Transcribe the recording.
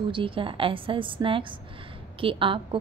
सूजी का ऐसा स्नैक्स कि आपको।